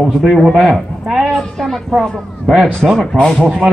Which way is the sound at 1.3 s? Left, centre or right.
Centre.